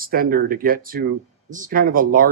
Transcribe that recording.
Extender to get to, this is kind of a large.